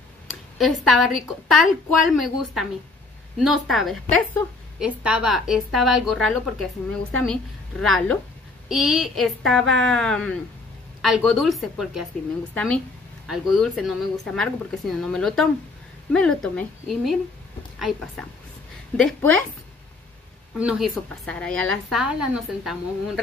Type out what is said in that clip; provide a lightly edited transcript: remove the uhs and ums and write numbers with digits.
Estaba rico, tal cual me gusta a mí. No estaba espeso, estaba algo ralo porque así me gusta a mí, ralo. Y estaba algo dulce porque así me gusta a mí. Algo dulce, no me gusta amargo porque si no, no me lo tomo. Me lo tomé y miren, ahí pasamos. Después nos hizo pasar allá a la sala, nos sentamos un